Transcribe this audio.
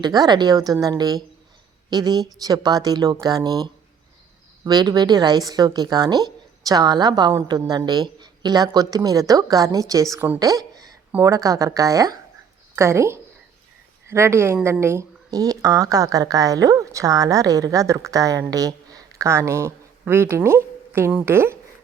Ready అవుతుందండి. ఇది చపాతీలో కానీ వేడివేడి రైస్లోకి కానీ చాలా బాగుంటుందండి. ఇలా కొత్తిమీరతో గార్నిష్ చేసుకుంటే మోడ కాకరకాయ కర్రీ రెడీ అయిందండి. ఈ కాకరకాయలు చాలా రేరుగా దొరుకుతాయండి. కానీ వీటిని తింటే.